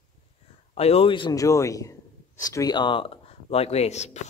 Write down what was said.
I always enjoy street art like this.